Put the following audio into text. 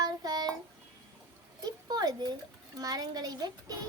இப்பொழுது மரங்களை வெட்டி.